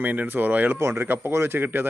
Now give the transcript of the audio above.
Maintenance കുറവാണ്, എളുപ്പമുണ്ട്. ഒരു കപ്പക്കോൽ വെച്ച് കിട്ടിയാൽ.